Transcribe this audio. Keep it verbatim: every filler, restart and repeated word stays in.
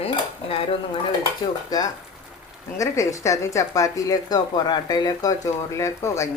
എല്ലാവരും ഒന്നിങ്ങനെ വെച്ച് വെക്കുക. ഭയങ്കര ടേസ്റ്റാണ്. അത് ചപ്പാത്തിയിലേക്കോ പൊറാട്ടയിലേക്കോ ചോറിലേക്കോ കഞ്ഞി.